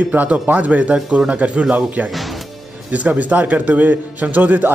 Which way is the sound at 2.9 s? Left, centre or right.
Centre.